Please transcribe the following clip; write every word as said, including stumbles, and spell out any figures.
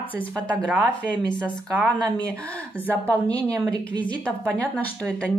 С фотографиями, со сканами, с заполнением реквизитов. Понятно, что это не